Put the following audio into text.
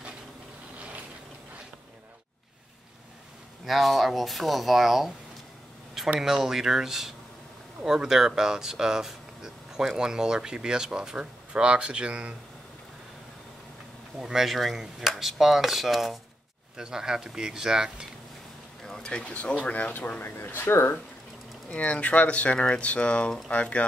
Now I will fill a vial, 20 milliliters or thereabouts of 0.1 molar PBS buffer. For oxygen, we're measuring the response, so it does not have to be exact. And I'll take this over now to our magnetic stirrer and try to center it so I've got